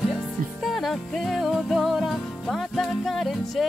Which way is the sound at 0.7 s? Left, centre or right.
Centre.